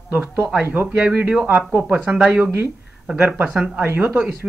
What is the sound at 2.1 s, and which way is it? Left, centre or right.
Speech, centre.